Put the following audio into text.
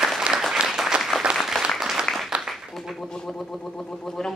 Fueron.